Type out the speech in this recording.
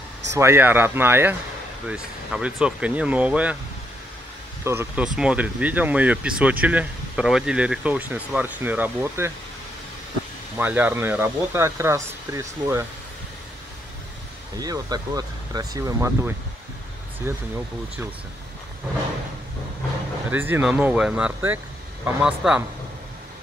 Своя родная, то есть облицовка не новая. Тоже кто смотрит, видел, мы ее песочили, проводили рихтовочные сварочные работы, малярные работы, окрас 3 слоя. И вот такой вот красивый матовый цвет у него получился. Резина новая Нортек. По мостам.